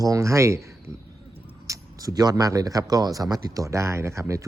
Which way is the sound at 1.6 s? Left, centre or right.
Right.